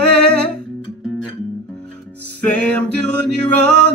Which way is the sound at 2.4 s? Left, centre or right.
Centre.